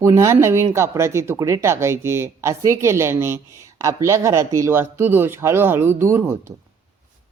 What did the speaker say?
पुन्हा नवीन कापडाचे तुकडे टाकायचे. असे केल्याने आपल्या घरातील वास्तुदोष हळूहळू दूर होतो.